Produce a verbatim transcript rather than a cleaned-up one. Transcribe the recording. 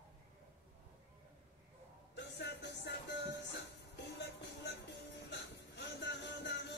Dança, dança, dança, pula, pula, pula, roda, roda, roda.